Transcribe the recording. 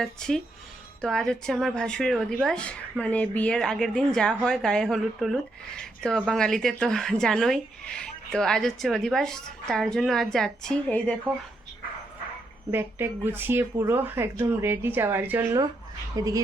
যাচ্ছি। তো আজ হচ্ছে আমার ভাসুরের অধিবাস, মানে বিয়ের আগের দিন যা হয় গায়ে হলুদ টলুদ, তো বাঙালিতে তো জানোই। তো আজ হচ্ছে অধিবাস, তার জন্য আজ যাচ্ছি। এই দেখো ব্যাগট্যাগ গুছিয়ে পুরো একদম রেডি যাওয়ার জন্য। এদিকে।